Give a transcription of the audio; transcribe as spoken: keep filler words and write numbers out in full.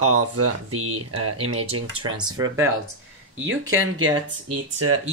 Of the uh, imaging transfer belt. You can get it uh,